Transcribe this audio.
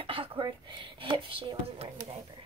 Awkward if she wasn't wearing a diaper.